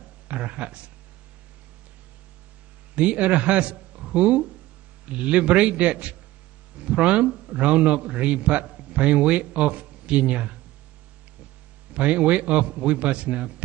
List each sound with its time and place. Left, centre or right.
0.3 s a man's voice: right
3.0 s a man's voice: right
11.9 s a man's voice: right